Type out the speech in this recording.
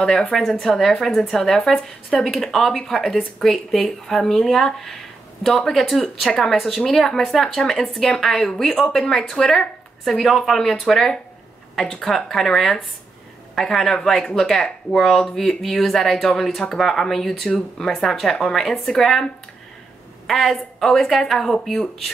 Their friends and tell their friends and tell their friends so that we can all be part of this great big familia. Don't forget to check out my social media, my Snapchat, my Instagram. I reopened my Twitter, so if you don't follow me on Twitter, I do kind of rants. I kind of like look at world views that I don't really talk about on my YouTube, my Snapchat, or my Instagram. As always, guys, I hope you